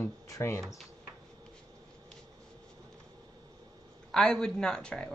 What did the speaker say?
Trains. I would not try.